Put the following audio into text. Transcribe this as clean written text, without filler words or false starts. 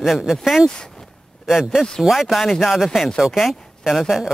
The fence, this white line is now the fence, okay? Stand aside.